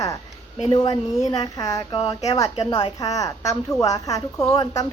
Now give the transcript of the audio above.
เมนูวันนี้นะคะ ก็แก้หวัดกันหน่อยค่ะตำถั่วค่ะทุกคนตำ